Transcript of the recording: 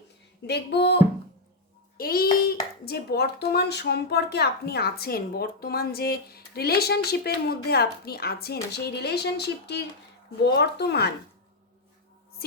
দেখব এই যে বর্তমান সম্পর্কে আপনি আছেন, বর্তমান যে রিলেশনশিপের মধ্যে আপনি আছেন, সেই রিলেশনশিপটির বর্তমান।